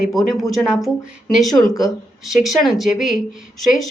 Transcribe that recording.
ગરીબોને ભોજન આપવું, નિઃશુલ્ક શિક્ષણ જેવી શ્રેષ્ઠ.